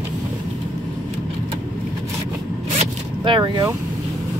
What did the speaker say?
There we go.